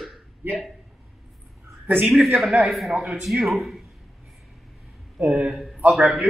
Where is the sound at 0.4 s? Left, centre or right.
Right.